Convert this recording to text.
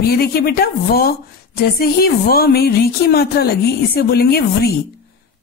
ये देखिए बेटा, व, जैसे ही व में री की मात्रा लगी इसे बोलेंगे व्री।